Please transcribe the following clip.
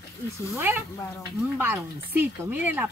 Y su nuera, Varón. Un varoncito. Mire la